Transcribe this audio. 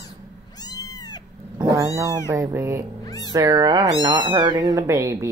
I know, baby. Sarah, I'm not hurting the baby.